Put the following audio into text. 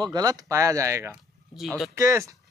वो गलत पाया जाएगा। जी। उसके।